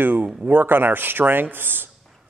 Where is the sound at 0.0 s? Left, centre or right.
Right.